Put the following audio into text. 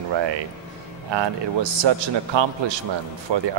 Ray. And it was such an accomplishment for the